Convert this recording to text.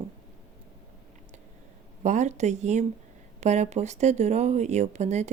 Варто їм переповзти дорогу і опинитися.